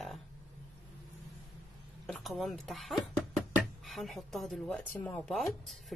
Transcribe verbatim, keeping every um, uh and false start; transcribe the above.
القوام بتاعها. هنحطها دلوقتي مع بعض في.